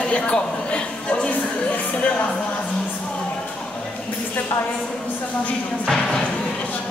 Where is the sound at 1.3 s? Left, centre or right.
Left.